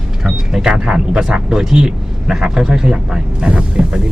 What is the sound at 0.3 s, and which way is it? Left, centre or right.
A man's voice, centre.